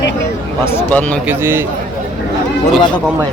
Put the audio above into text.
55 KG. গরু কম ভাই।